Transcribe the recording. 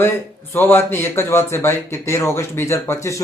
હવે 100 વાતની એક જ વાત છે ભાઈ, કે 13 ઓગસ્ટ 2025.